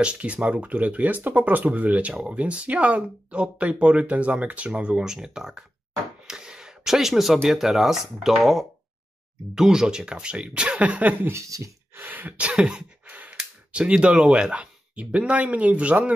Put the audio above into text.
Resztki smaru, które tu jest, to po prostu by wyleciało. Więc ja od tej pory ten zamek trzymam wyłącznie tak. Przejdźmy sobie teraz do dużo ciekawszej części, czyli do lowera. I bynajmniej w żadnym